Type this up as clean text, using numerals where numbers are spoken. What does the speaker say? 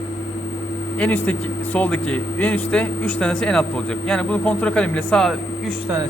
En üstteki, soldaki en üstte, 3 tanesi en altta olacak. Yani bunu kontrol kalemiyle sağ 3 tane.